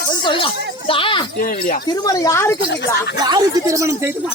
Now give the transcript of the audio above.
திருமணம் யாருக்கு? யாருக்கு திருமணம் செய்து?